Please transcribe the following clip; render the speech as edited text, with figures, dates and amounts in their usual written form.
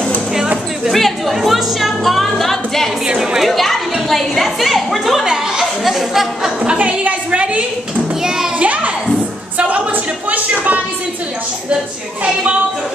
Okay, let's move this. We're gonna do a push-up on the desk. You got it, young lady. That's it. We're doing that. Okay, you guys ready? Yes. Yes. So I want you to push your bodies into the table.